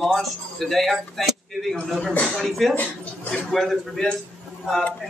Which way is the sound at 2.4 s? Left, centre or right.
Centre.